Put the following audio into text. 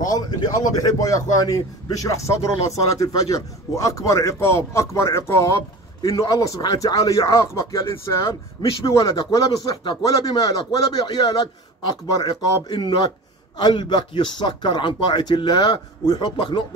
اللي الله بيحبه يا اخواني بيشرح صدره لصلاة الفجر. وأكبر عقاب، أكبر عقاب انه الله سبحانه وتعالى يعاقبك يا الإنسان، مش بولدك ولا بصحتك ولا بمالك ولا بعيالك، أكبر عقاب انك قلبك يتسكر عن طاعة الله ويحط لك نقطة.